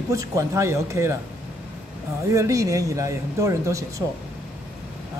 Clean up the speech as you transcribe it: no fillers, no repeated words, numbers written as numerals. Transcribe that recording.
不去管它也 OK 了，啊，因为历年以来很多人都写错。